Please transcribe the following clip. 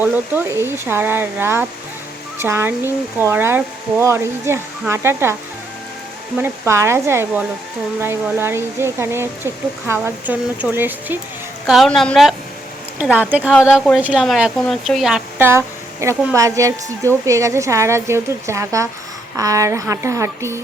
বলো তো, এই সারা রাত জার্নি করার পর এই যে হাঁটাটা মানে পারা যায় বলো, তোমরাই বলো। আর এই যে এখানে হচ্ছে একটু খাওয়ার জন্য চলে এসেছি, কারণ আমরা রাতে খাওয়া দাওয়া করেছিলাম আর এখন হচ্ছে ওই 8টা এরকম বাজে, আর খিদেও পেয়ে গেছে সারা রাত যেহেতু জাগা আর হাঁটাহাঁটি।